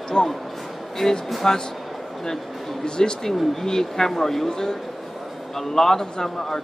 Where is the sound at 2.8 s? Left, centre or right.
Left.